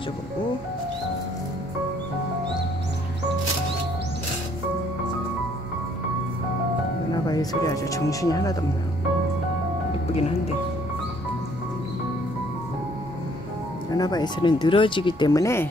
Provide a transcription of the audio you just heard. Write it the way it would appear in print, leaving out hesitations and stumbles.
줘보고 연화바이솔이 아주 정신이 하나도 없네요. 예쁘긴 한데 연화바이솔은 늘어지기 때문에.